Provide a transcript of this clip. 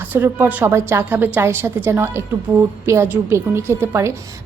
আসরের পর সবাই চা খাবে, চায়ের সাথে যেন একটু বুট, পেঁয়াজু, বেগুনি খেতে পারে।